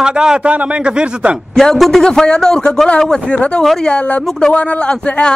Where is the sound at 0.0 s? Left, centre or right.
Centre.